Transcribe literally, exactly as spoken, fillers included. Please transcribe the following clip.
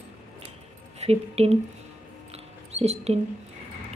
fifteen, sixteen.